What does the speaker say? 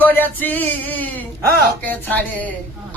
করেছি তোকে ছাড়ে।